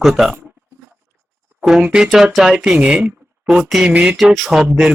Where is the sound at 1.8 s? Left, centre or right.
Centre.